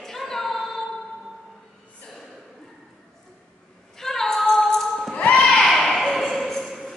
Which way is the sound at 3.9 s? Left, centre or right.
Centre.